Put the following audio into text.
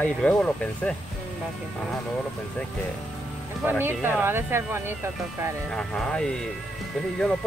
Y luego lo pensé. Ajá, luego lo pensé que es bonito, ha de ser bonito tocar eso. Ajá, y pues yo no.